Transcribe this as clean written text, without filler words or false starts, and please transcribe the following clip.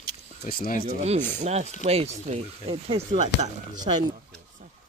It's nice though. That's way sweet. It tastes like that Chinese.